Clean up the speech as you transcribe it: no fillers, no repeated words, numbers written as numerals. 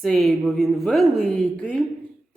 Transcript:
Цей, бо він великий.